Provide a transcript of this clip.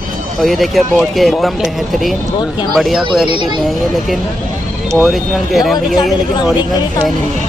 और ये देखिए बोट के एकदम बेहतरीन बढ़िया क्वालिटी में है ये, लेकिन ओरिजिनल कह रहे हैं भैया ये, लेकिन ओरिजिनल है नहीं।